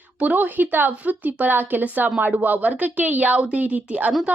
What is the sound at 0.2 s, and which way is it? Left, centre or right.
A woman's voice, right.